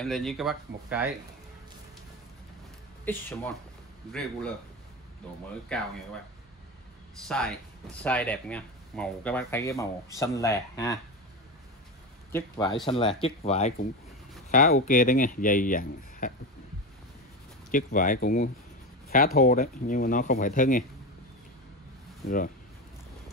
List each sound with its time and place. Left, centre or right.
0.0 s speech: centre
3.1 s speech: centre
5.7 s speech: centre
7.2 s speech: centre
12.3 s speech: centre; by 16.3 s left
17.6 s speech: left